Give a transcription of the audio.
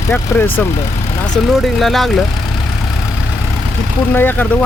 Tractor आहे समजा आणि असं लोडिंगला लागलं की पूर्ण एखादं.